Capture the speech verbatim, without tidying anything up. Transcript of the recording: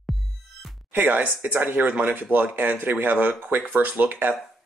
Hey guys, it's Adi here with My Nokia Blog, and today we have a quick first look at